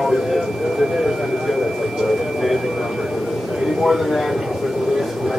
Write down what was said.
Always is. 50% is good. That's like the magic number. Any more than that, you can start to lose some.